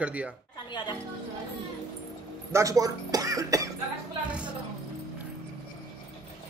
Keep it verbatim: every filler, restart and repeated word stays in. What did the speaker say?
कर दिया। दक्ष को।